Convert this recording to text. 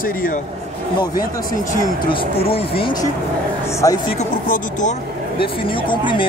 Seria 90 centímetros por 1,20, aí fica para o produtor definir o comprimento.